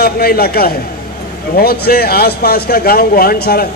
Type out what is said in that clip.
अपना इलाका है, बहुत से आसपास का गांव गुहान सारा।